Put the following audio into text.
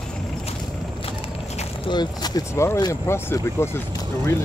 So it's very impressive because it's really